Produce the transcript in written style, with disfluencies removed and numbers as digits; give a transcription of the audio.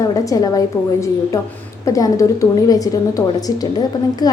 അവിടെ ചിലവായി പോവുകയും ചെയ്യും കേട്ടോ. അപ്പോൾ ഞാനിതൊരു തുണി വെച്ചിട്ടൊന്ന് തുടച്ചിട്ടുണ്ട്. അപ്പോൾ നിങ്ങൾക്ക്